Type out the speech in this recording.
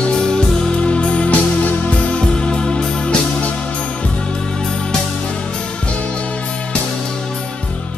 (no speech)